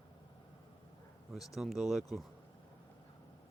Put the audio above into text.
Ось там далеко.